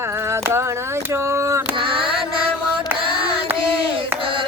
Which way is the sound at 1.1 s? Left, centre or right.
Right.